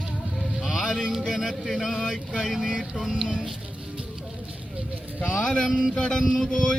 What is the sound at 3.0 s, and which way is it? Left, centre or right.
Speech, centre.